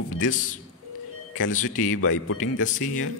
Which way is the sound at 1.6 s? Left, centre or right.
Left.